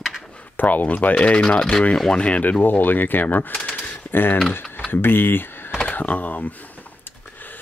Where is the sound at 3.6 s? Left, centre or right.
Left.